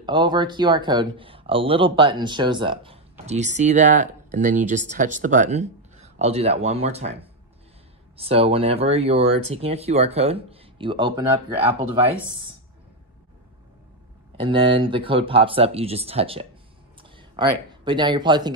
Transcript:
Over a QR code, a little button shows up. Do you see that? And then you just touch the button. I'll do that one more time. So whenever you're taking your QR code, you open up your Apple device, and then the code pops up, you just touch it. All right, but now you're probably thinking,